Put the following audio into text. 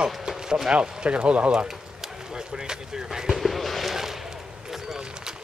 Something else. Check it. Hold on, hold on. Put it into your magazine.